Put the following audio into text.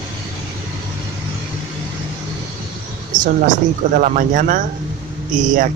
Son las 5 de la mañana y